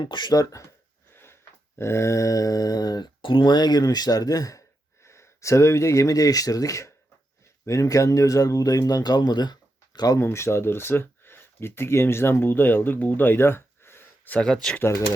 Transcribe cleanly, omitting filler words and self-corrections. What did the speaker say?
Kuşlar kurumaya girmişlerdi. Sebebi de yemi değiştirdik. Benim kendi özel buğdayımdan kalmadı. Kalmamış daha doğrusu. Gittik yemciden buğday aldık. Buğday da sakat çıktı arkadaşlar.